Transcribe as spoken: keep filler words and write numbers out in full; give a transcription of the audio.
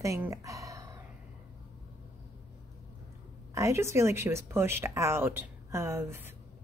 Thing. I just feel like she was pushed out of